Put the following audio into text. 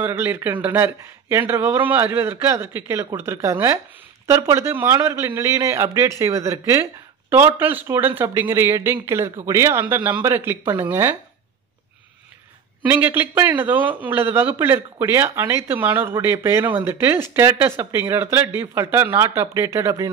மாணவர்கள் இருக்கின்றனர் என்ற விவரமும் அறிவதற்கு அதற்கு கீழே கொடுத்துருக்காங்க. தற்பொழுது மாணவர்களின் நிலையினை அப்டேட் செய்வதற்கு டோட்டல் ஸ்டூடெண்ட்ஸ் அப்படிங்கிற ஹெட்டிங் கீழே இருக்கக்கூடிய அந்த நம்பரை கிளிக் பண்ணுங்கள். நீங்கள் கிளிக் பண்ணினதும் உங்களது வகுப்பில் இருக்கக்கூடிய அனைத்து மாணவர்களுடைய பெயரும் வந்துட்டு ஸ்டேட்டஸ் அப்படிங்கிற இடத்துல டிஃபால்ட்டாக not updated அப்படின்னு.